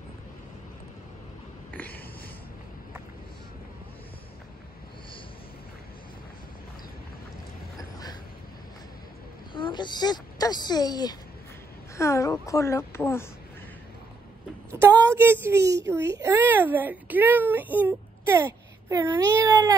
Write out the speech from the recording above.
Man kan sätta sig här och kolla på. Dagens video är över. Glöm inte prenumerera.